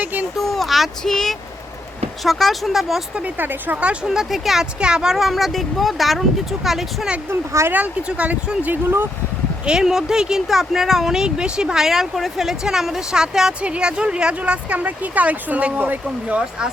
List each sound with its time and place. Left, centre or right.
0.0 s a sound: right
0.3 s speech: centre
3.2 s speech: right
3.8 s speech: centre
7.3 s speech: right
7.7 s speech: centre
9.6 s speech: centre